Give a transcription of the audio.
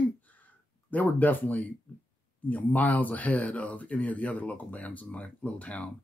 They were definitely, you know, miles ahead of any of the other local bands in my little town.